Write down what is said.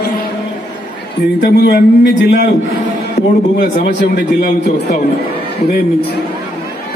నేను ఇంతకుముందు అన్ని జిల్లాలు పోడు భూముల సమస్య ఉండే జిల్లాల నుంచి వస్తా ఉన్నా ఉదయం నుంచి.